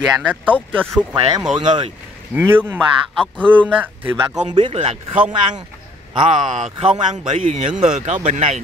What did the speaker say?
Và nó tốt cho sức khỏe mọi người. Nhưng mà ốc hương á, thì bà con biết là không ăn. Không ăn bởi vì những người có bệnh này.